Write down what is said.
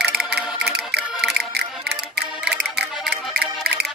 (no speech)